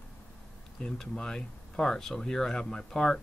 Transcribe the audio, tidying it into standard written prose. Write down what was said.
into my part. So here I have my part.